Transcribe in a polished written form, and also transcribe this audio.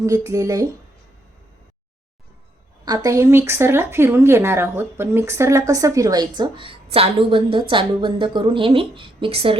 घेतलेलं आहे. आता हे मिक्सरला फिरून घेणार आहोत, पण मिक्सरला कसं फिरवायचं, चालू बंद चालू बंद करून हे मी मिक्सर.